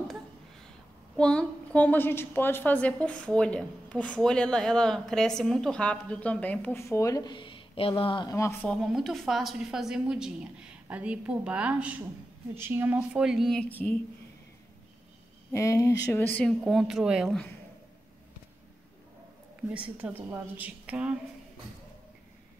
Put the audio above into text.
Como a gente pode fazer por folha. Por folha, ela cresce muito rápido também. Por folha, ela é uma forma muito fácil de fazer mudinha. Ali por baixo, eu tinha uma folhinha aqui. Deixa eu ver se eu encontro ela. Ver se tá do lado de cá.